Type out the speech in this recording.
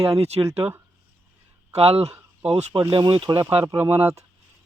आणि चिलटं काल पाऊस पडल्यामुळे थोड्याफार प्रमाणात.